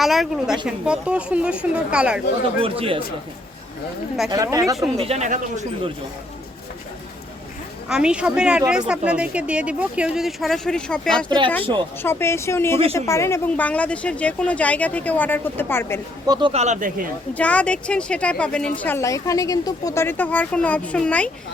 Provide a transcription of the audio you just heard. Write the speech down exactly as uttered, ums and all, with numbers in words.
কালারগুলো দেখেন, কত সুন্দর সুন্দর কালার। কত গর্জিয়াস দেখেন। দেখেন, অনেক সুন্দর। ডিজাইন, এক রকম সৌন্দর্য। আমি শপের অ্যাড্রেস আপনাদেরকে দিয়ে দিব। কেউ যদি সরাসরি শপে আসতে চান, শপে এসেও নিয়ে যেতে পারেন এবং বাংলাদেশের যে কোনো জায়গা থেকে অর্ডার করতে পারবেন। কত কালার দেখেন। যা দেখছেন সেটাই পাবেন ইনশাল্লাহ। এখানে কিন্তু প্রতারিত হওয়ার কোনো অপশন নাই।